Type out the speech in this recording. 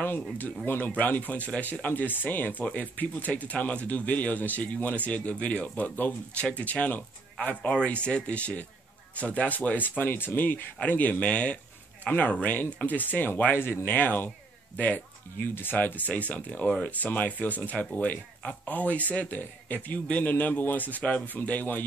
I don't want no brownie points for that shit. I'm just saying, for if people take the time out to do videos and shit, you want to see a good video. But go check the channel. I've already said this shit. So that's what it's funny to me. I didn't get mad. I'm not ranting. I'm just saying, why is it now that you decide to say something or somebody feels some type of way? I've always said that. If you've been the #1 subscriber from day one,